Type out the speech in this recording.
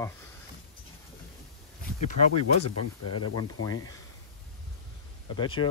It probably was a bunk bed at one point. I bet you.